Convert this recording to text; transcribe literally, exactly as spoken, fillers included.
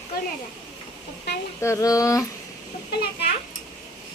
कोणाला? पप्पाला. तर पप्पाला का?